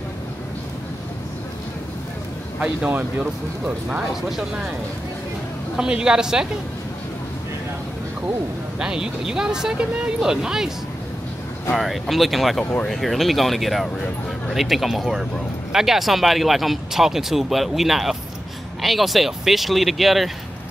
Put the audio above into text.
How you doing, beautiful? You look nice. What's your name? Come here, you got a second? Cool. Dang, you got a second, man? You look nice. All right, I'm looking like a whore in here. Let me go on and get out real quick, bro. They think I'm a whore, bro. I got somebody like I'm talking to, but we not, I ain't gonna say officially together.